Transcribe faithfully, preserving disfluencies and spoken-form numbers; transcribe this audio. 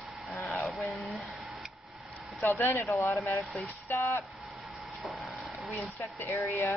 Uh, when it's all done, it'll automatically stop. Uh, we inspect the area.